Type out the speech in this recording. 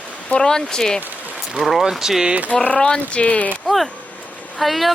브런치. 브런치. 브런치. 헐.